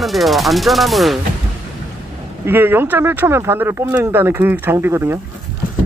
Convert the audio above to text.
하는데요. 안전함을 이게 0.1초면 바늘을 뽑는다는 그 장비거든요.